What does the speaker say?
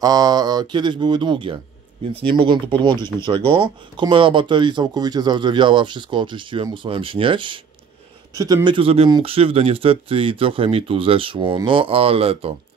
A kiedyś były długie, więc nie mogłem tu podłączyć niczego. Komora baterii całkowicie zardzewiała, wszystko oczyściłem, usunąłem śmieć. Przy tym myciu zrobiłem mu krzywdę niestety i trochę mi tu zeszło, no ale to.